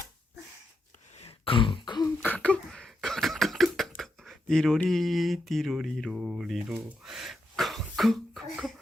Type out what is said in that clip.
콩콩콩콩 콩콩콩콩콩 띠로리 띠로리로리로 콩콩콩콩.